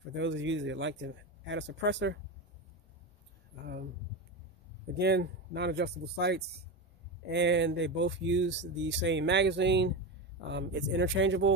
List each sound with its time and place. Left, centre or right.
0.2 s speech: right
4.9 s speech: right